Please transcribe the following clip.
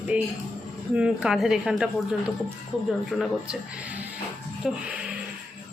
এই কাঁধের এখানটা পর্যন্ত খুব খুব যন্ত্রণা করছে। তো।